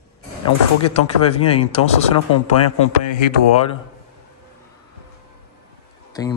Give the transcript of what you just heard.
É um foguetão que vai vir aí. Então, se você não acompanha, acompanha Rei do Óleo. Tem